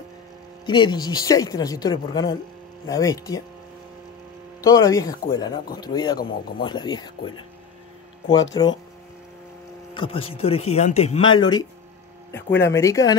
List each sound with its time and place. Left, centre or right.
0.7 s speech: centre
4.6 s speech: centre
8.3 s speech: centre
9.9 s speech: left